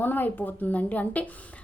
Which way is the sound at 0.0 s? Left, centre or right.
Left.